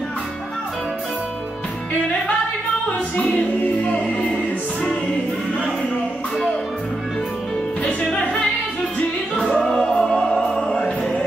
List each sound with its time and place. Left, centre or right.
3.2 s music: left
3.8 s music: left
9.4 s music: centre
9.8 s music: centre